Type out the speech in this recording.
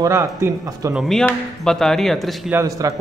Αφορά την αυτονομία, μπαταρία 3300.